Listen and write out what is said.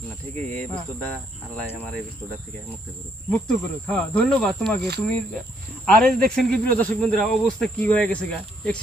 না ঠিকই, এই বস্তুটা আল্লাহ আমার এই বস্তুটা থেকে মুক্ত করুক। মুক্ত করুক। হ্যাঁ, ধন্যবাদ তোমাকে। তুমি আর এই দেখছেন কি প্রিয় দর্শক বন্ধুরা, অবস্থা কি হয়ে গেছে গা।